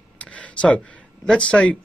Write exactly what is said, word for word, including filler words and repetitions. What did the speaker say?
So let's say